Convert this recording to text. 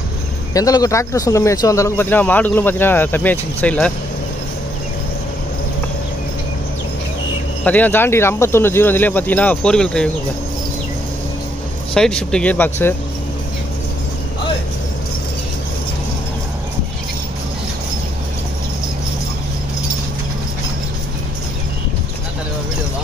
எந்த அளவுக்கு டிராக்டர்ஸும் கம்மியாச்சோ அந்த அளவுக்கு பார்த்தீங்கன்னா மாடுகளும் பார்த்தீங்கன்னா கம்மியாச்சு இந்த சைடில். பார்த்தீங்கன்னா ஜாண்டீர் 5105 பார்த்தீங்கன்னா 4 wheel டிரைவிங்க, side shift gear box.